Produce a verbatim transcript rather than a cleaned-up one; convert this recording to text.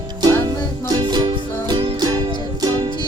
ความมืดมนสับสนอาจจะคงที่